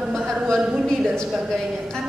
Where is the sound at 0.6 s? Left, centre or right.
Centre.